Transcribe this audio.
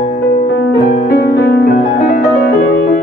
(no speech)